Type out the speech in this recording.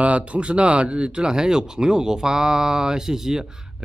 同时呢，这两天也有朋友给我发信息。